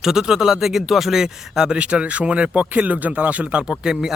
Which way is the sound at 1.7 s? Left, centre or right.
Right.